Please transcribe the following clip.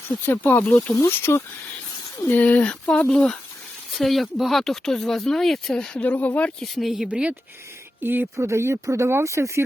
Що це Пабло, тому що Пабло, це, як багато хто з вас знає, це дороговартісний гібрид і продавався в